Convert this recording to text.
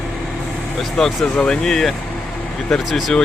Ось так все зеленіє. Вітерцю сьогодні.